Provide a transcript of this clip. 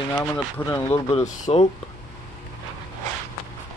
Now I'm going to put in a little bit of soap.